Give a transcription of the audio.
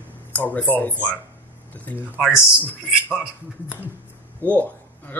Oh, red Fall flat. The thing. I swear to God. What?